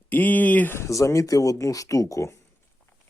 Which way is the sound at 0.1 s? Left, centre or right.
Left.